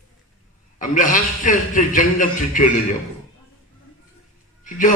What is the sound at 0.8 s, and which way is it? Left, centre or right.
A man's voice, left.